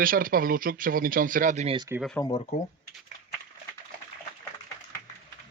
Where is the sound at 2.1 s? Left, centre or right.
Centre.